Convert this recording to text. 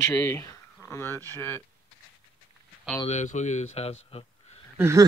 Tree on that shit. All this, look at this house though.